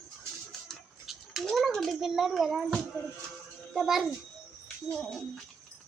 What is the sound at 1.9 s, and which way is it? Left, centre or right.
A child's voice, centre.